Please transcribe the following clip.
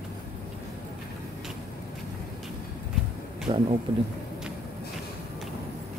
Grand opening.